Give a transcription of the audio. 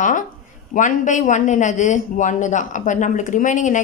1 by 1 என்னது? 1 தான். அப்போ நம்மளுக்கு ரிமைனிங் என்ன?